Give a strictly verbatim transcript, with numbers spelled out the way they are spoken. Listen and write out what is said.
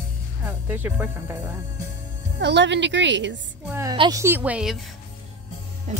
Oh, there's your boyfriend, by the way. eleven degrees. What? A heat wave. And